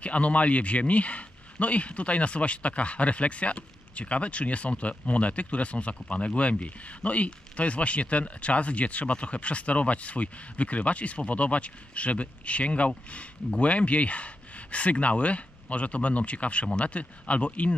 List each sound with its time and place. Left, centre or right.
0.0 s speech: left